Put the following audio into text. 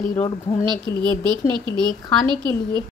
Road घूमने के लिए, देखने के लिए, खाने के लिए।